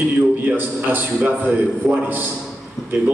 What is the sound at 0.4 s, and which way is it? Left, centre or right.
A man's voice, right.